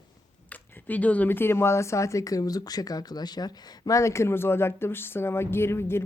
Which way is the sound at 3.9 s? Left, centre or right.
Left.